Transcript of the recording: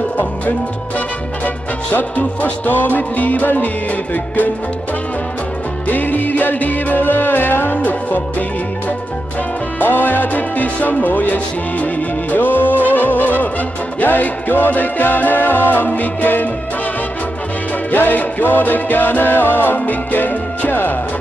Og mønt, så du forstår, mit liv er lige begyndt. Det liv, jeg levede, er nu forbi. Og er det det, så må jeg sige, jo, jeg gjorde det gerne om igen. Jeg gjorde det gerne om igen, tja.